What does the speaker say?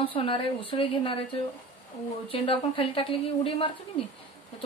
होणारे, उसळी घेणारे, जो चेंडू आपण खाली टाकले की उडी मारतो की नाही, तर तो.